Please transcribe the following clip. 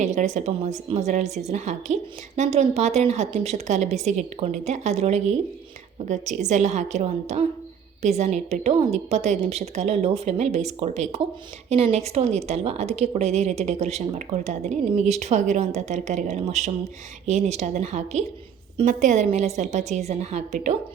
ಮೇಲ್ಗಡೆ ಸ್ವಲ್ಪ ಮೊಜರೆಲ್ಲ ಚೀಸನ್ನ ಹಾಕಿ, ನಂತರ ಒಂದು ಪಾತ್ರೆನ 10 ನಿಮಿಷದ ಕಾಲ ಬಿಸಿಗೆ ಇಟ್ಕೊಂಡಿದ್ದೆ. ಅದರೊಳಗೆ ಚೀಸೆಲ್ಲ ಹಾಕಿರುವಂಥ ಪಿಜ್ಜಾನ ಇಟ್ಬಿಟ್ಟು ಒಂದು 25 ನಿಮಿಷದ ಕಾಲ ಲೋ ಫ್ಲೇಮಲ್ಲಿ ಬೇಯಿಸ್ಕೊಳ್ಬೇಕು. ಇನ್ನು ನೆಕ್ಸ್ಟ್ ಒಂದು ಇತ್ತಲ್ವ, ಅದಕ್ಕೆ ಕೂಡ ಇದೇ ರೀತಿ ಡೆಕೋರೇಷನ್ ಮಾಡ್ಕೊಳ್ತಾ ಇದ್ದೀನಿ. ನಿಮಗೆ ಇಷ್ಟವಾಗಿರುವಂಥ ತರಕಾರಿಗಳು, ಮಶ್ರೂಮ್ ಏನಿಷ್ಟ ಅದನ್ನು ಹಾಕಿ, ಮತ್ತು ಅದರ ಮೇಲೆ ಸ್ವಲ್ಪ ಚೀಸನ್ನು ಹಾಕಿಬಿಟ್ಟು.